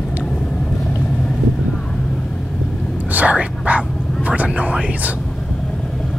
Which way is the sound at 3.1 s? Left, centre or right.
Right.